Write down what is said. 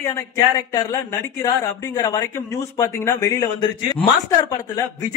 கேரக்டர்ல நடிக்கிறார் அப்படிங்கிற வரைக்கும் நியூஸ் பாத்தீங்கன்னா வெளியில வந்துருச்சு. மாஸ்டர் படத்துல விஜய்.